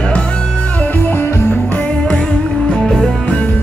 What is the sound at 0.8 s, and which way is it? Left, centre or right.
Music, left.